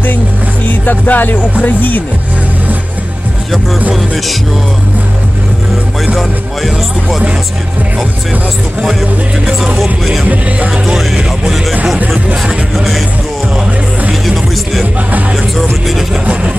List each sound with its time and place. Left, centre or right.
0.7 s speech: left
6.1 s speech: centre
11.1 s music: centre
12.7 s music: centre
14.2 s speech: centre